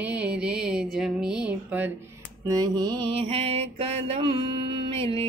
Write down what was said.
मेरे ज़मीं पर नहीं है कदम मिल।